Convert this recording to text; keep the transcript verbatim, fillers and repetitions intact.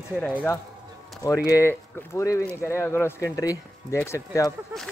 से रहेगा और ये पूरी भी नहीं करेगा क्रॉस कंट्री, देख सकते हो आप।